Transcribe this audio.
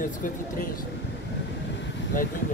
53. Ladinho.